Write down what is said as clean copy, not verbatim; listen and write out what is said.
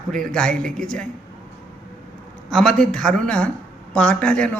ঠাকুরের গায়ে লেগে যায়। আমাদের ধারণা পাটা যেন।